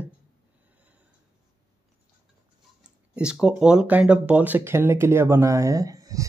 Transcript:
इसको all kind of ball से खेलने के लिए बनाया है।